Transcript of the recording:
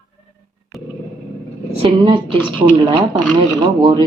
சின்ன டீஸ்பூனில் பாருங்கள், இதில் ஒரு